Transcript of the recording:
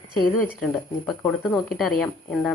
ചെയ്തു വെച്ചിട്ടുണ്ട്. ഇനിയിപ്പോൾ കൊടുത്ത് നോക്കിയിട്ട് അറിയാം എന്താണ്.